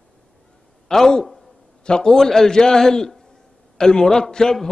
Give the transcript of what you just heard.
أو تقول الجاهل المركب.